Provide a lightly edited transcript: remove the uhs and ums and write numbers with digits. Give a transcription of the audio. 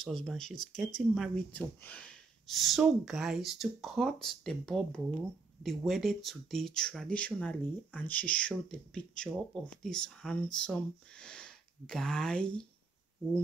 Husband she's getting married to. So guys, to cut the bubble, they wedded today traditionally, and she showed the picture of this handsome guy who